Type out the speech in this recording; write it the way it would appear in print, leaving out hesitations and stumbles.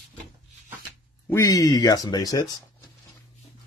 We got some base hits.